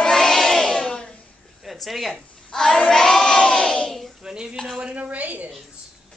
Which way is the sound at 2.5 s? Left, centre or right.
Centre.